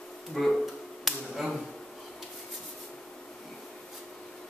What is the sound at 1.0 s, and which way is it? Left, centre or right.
Finger snapping, centre.